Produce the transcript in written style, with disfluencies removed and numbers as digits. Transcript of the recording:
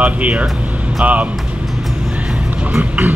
Out here.